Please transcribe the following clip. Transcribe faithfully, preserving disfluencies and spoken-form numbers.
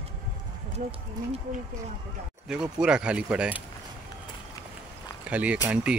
सब लोग swimming pool के वहाँ पे। देखो पूरा खाली पड़ा है, खाली एक आंटी।